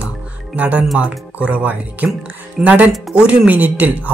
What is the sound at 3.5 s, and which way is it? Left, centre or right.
Speech, right.